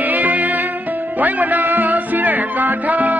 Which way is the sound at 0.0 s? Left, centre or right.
Right.